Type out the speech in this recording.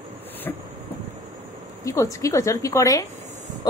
কি করছে, কি করছে, ওর কি করে?